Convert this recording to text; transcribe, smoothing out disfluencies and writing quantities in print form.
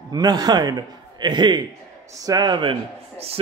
9, 8, 7, 6.